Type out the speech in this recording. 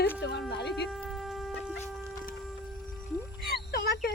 তোমার বাড়ি। তোমাকে।